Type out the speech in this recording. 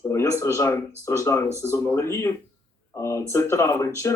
Я страждаю на сезонну алергію. Це травень, червень.